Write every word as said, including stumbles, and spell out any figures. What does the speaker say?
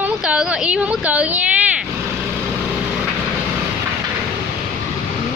Không có cừ, ngồi im không có cừ nha.